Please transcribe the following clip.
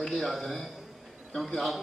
पहले आ जाएं, क्योंकि आप।